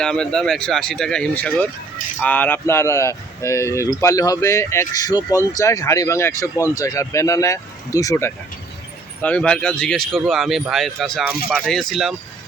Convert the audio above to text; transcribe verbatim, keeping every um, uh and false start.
আমের দাম একশো আশি টাকা হিমসাগর। আর আপনার আহ, রূপালি হবে একশো পঞ্চাশ, হাড়িভাঙা একশো পঞ্চাশ, আর ব্যানানা দুশো টাকা। তো আমি ভাইয়ের কাছে জিজ্ঞেস করবো, আমি ভাইয়ের কাছে আম পাঠিয়েছিলাম।